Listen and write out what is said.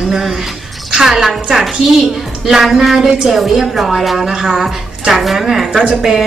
หน้า ค่ะหลังจากที่ล้างหน้าด้วยเจลเรียบร้อยแล้วนะคะ จากนั้นน่ะก็จะเป็